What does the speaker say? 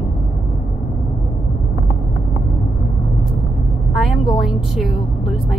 I am going to lose my